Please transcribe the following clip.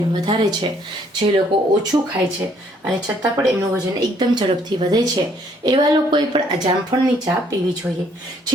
વધારે છે, જે લોકો ઓછું ખાય છે અને છતાં પણ એમનું વજન એકદમ ઝડપથી વધે છે, એવા લોકોએ પણ આ જામફળની ચા પીવી જોઈએ.